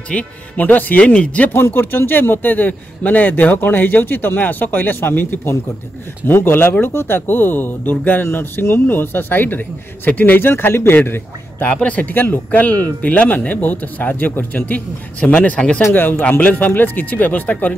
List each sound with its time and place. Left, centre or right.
0.1 s speech: left
1.5 s a man's voice: left
11.7 s speech: centre